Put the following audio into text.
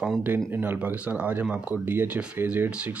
Fountain in All Pakistan. आज हम आपको DHA phase 8 6।